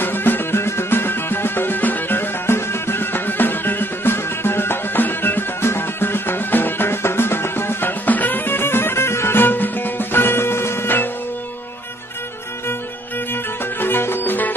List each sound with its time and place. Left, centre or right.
0.0 s music: left
8.0 s music: left
13.7 s music: left